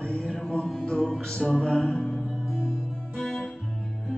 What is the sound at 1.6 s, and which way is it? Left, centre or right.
Music, left.